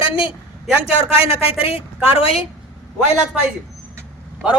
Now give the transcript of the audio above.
त्यांनी यांच्यावर काही ना काहीतरी कारवाई व्हायलाच पाहिजे. बरोबर.